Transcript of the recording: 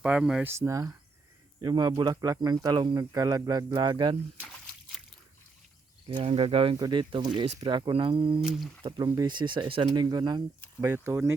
Farmers na yung mga bulaklak ng talong nagkalaglaglagan. Kaya ang gagawin ko dito, mag-i-spray ako ng 3 beses sa isang linggo ng Biotonic.